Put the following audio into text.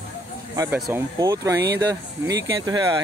Olha, pessoal, um potro ainda, R$ 1.500.